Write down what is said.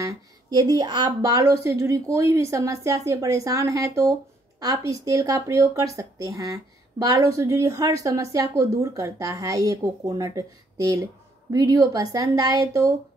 यदि आप बालों से जुड़ी कोई भी समस्या से परेशान हैं तो आप इस तेल का प्रयोग कर सकते हैं। बालों से जुड़ी हर समस्या को दूर करता है ये कोकोनट तेल। वीडियो पसंद आए तो।